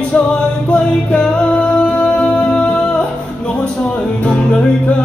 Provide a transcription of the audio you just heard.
再歸家，我在夢裏。